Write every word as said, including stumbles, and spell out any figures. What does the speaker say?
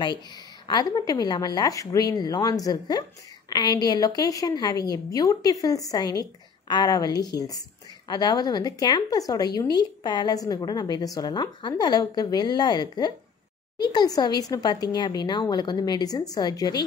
அது மட்டும் இல்லாமல் lash green lawns இருக்குது and a location having a beautiful scenic Aravalli Hills. அதாவது வந்து கேம்பஸோட யுனிக் பேலஸ்னு கூட நம்ம இதை சொல்லலாம். அந்த அளவுக்கு வெல்லாக இருக்குது. கிளினிக்கல் சர்வீஸ்னு பார்த்தீங்க அப்படின்னா உங்களுக்கு வந்து மெடிசன், சர்ஜரி.